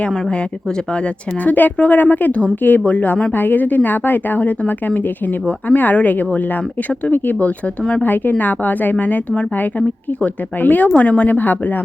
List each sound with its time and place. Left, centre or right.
1.0 s a woman's voice: left
8.0 s a woman's voice: left